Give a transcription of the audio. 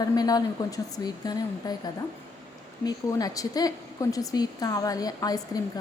Melon కొంచెం స్వీట్గానే ఉంటాయి కదా, మీకు నచ్చితే కొంచెం స్వీట్ కావాలి, ఐస్ క్రీమ్.